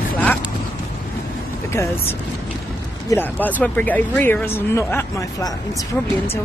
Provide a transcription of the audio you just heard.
Flat, because, you know, might as well bring it over here as I'm not at my flat. It's probably until